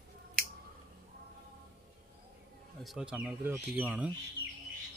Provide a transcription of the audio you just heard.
So ചന്ദനത്തിൽ കത്തിക്കുവാണ്.